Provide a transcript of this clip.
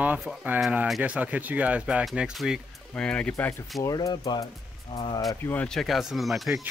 Off, and I guess I'll catch you guys back next week when I get back to Florida. But if you want to check out some of my pictures,